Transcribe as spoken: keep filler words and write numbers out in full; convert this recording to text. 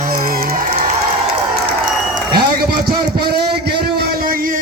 এক বছর পরে গেরুয়া লাগিয়ে।